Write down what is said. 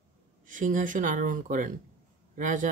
সিংহাসন আরোহণ করেন। রাজা।